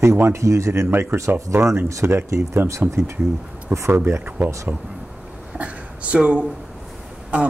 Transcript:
They want to use it in Microsoft Learning, so that gave them something to refer back to also. So.